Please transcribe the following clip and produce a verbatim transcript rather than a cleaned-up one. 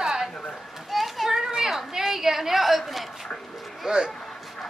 Turn it around. There you go. Now open it. Right.